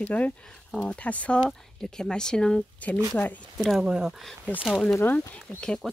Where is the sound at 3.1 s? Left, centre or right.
Left.